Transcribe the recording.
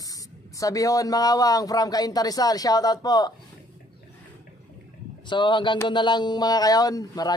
Sabihon Mangaoang from Cainta Rizal, shout out po. So hanggang doon na lang mga kayon.